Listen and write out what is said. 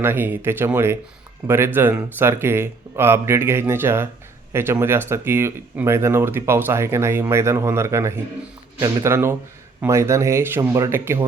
नाही. त्याच्यामुळे बरेच जण सारखे अपडेट घेण्याच्या ह्याच्यामध्ये असतात की मैदानावरती पाऊस आहे का नाही, मैदान होणार का नाही. तर मित्रांनो, मैदान हे 100% होणार.